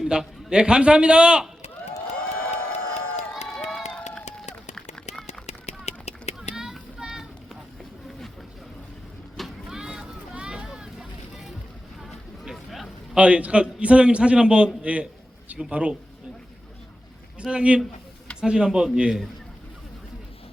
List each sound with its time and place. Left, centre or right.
0.0 s a man's voice: centre
2.4 s crowd: left
3.4 s crowd: centre
4.7 s run: centre
7.0 s a sound: centre
9.4 s a sound: centre
10.3 s vehicle: centre
12.0 s a sound: centre
13.1 s a man's voice: centre
17.3 s a man's voice: centre